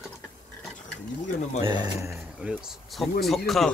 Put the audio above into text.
이북에는 말이야. 네, 우리 석화.